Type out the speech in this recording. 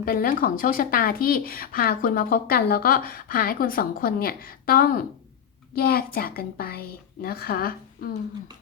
เป็นเรื่องของโชคชะตาที่พาคุณมาพบกัน แล้วก็พาให้คุณสองคนเนี่ยต้อง แยกจากกันไปนะคะ